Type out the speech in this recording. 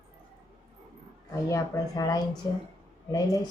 અહીંયા આપણે 1.5 ઇંચ લઈ લઈશું.